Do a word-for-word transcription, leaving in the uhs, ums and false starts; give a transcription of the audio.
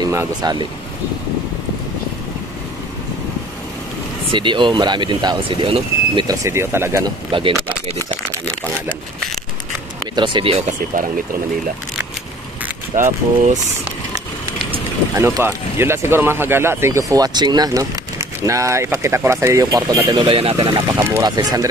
Mga gusali. C D O, marami din taong C D O, no? Metro C D O talaga, no? Bagay na bagay din sa kanyang pangalan. Metro C D O kasi parang Metro Manila. Tapos, ano pa? Yun lang siguro mga kagala. Thank you for watching na, no? Na ipakita ko lang sa iyo yung kwarto na tinuluyan natin na napakamura, six hundred.